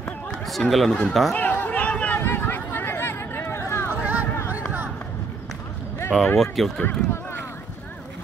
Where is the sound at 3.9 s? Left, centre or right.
Right.